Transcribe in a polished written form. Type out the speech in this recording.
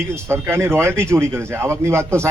સરકારની રોયલ્ટી ચોરી કરે છે. આવકની વાત તો.